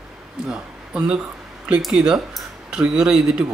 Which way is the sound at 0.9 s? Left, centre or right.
Centre.